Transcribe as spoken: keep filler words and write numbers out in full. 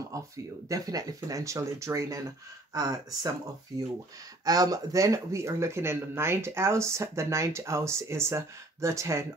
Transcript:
Of you. Definitely financially draining uh, some of you. Um, then we are looking in the ninth house. The ninth house is uh, the ten.